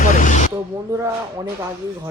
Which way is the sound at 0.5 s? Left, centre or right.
Centre.